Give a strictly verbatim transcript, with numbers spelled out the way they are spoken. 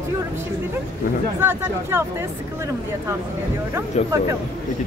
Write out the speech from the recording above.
Diyorum şimdilik. Zaten iki haftaya sıkılırım diye tahmin ediyorum. Çok doğru. Bakalım. Peki.